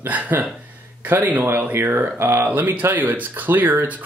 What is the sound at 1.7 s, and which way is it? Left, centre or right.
Speech, right.